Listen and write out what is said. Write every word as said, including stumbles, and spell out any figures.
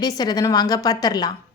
எப்படி செய்கிறதுன்னு வாங்க பார்த்துடலாம்.